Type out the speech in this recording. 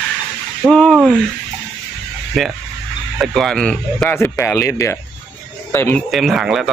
โอ้ย เนี่ย แต่ก่อน98 ลิตรเนี่ย เต็มถังแล้ว